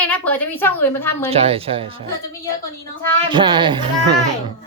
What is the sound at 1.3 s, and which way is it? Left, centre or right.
Speech, centre.